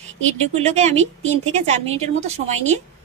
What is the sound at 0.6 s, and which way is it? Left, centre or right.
Speech, right.